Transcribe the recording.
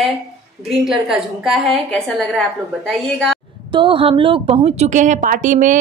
Green colour का झुमका है, कैसा लग रहा है आप लोग बताइएगा। तो हम लोग पहुंच चुके हैं पार्टी में।